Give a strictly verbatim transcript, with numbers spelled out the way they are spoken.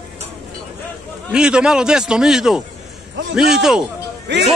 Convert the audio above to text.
Mido, malo desno, Mido. Mido.